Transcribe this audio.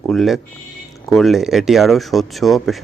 উল্লেখ করলে এটি আরও স্বচ্ছ ও।